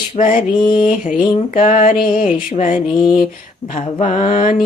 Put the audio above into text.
ह्रीङ्कारेश्वरी Bhavani.